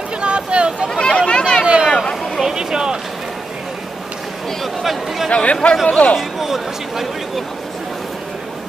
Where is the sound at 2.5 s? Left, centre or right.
Right.